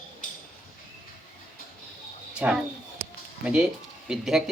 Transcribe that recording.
छान. म्हणजे विद्यार्थी.